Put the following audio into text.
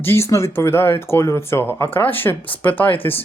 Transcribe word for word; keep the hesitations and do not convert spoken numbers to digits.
Дійсно відповідають кольору цього. А краще спитайтесь.